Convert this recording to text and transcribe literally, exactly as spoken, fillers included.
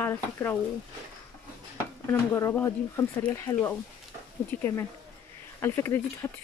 على فكرة و... أنا مجرباها، دي بخمسة ريال حلوة قوي. ودي كمان على فكرة دي تحط.